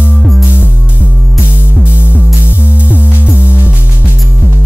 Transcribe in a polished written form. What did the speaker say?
(no speech)